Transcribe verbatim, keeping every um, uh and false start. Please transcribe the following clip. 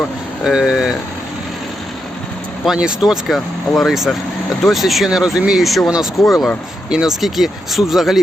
Е, пані Стоцька Лариса досі ще не розуміє, що вона скоїла і наскільки суд взагалі.